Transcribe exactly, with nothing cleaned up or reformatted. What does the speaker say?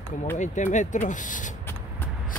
Como veinte metros.